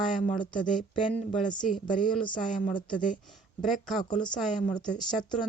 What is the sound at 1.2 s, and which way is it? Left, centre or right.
Speech, left.